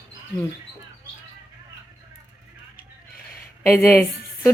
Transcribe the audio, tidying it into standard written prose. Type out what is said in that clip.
এই যে।